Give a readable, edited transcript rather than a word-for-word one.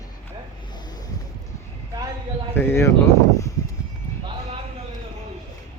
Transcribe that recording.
এই হলো।